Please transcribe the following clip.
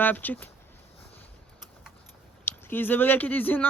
Жеребчик. Такий завеликий десь згинав.